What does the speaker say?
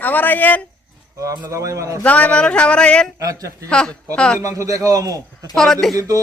আবার আইয়েন। জামাই মানুষ আবার আইয়েন। আচ্ছা ঠিক আছে। কতদিন মাংস দেখাও আমু। পরের দিন। কিন্তু।